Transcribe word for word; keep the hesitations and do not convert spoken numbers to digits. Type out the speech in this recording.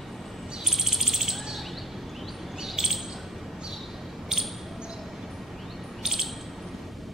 (no speech)